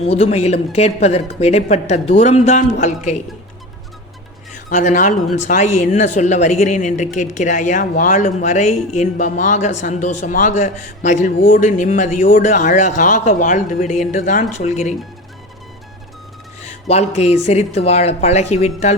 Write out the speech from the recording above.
முதுமையிலும் கேட்பதற்கும் இடைப்பட்ட தூரம்தான் வாழ்க்கை. அதனால் உன் சாயி என்ன சொல்ல வருகிறேன் என்று கேட்கிறாயா? வாழும் வரை இன்பமாக, சந்தோஷமாக, மகிழ்வோடு, நிம்மதியோடு, அழகாக வாழ்ந்துவிடு என்று தான் சொல்கிறேன். வாழ்க்கையை சிரித்து வாழ பழகிவிட்டால்.